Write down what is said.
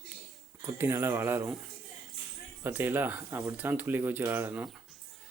குட்டி நல்லா வளரும். பார்த்தீங்களா? அப்படி தான் துள்ளி குதிச்சு விளாடணும்.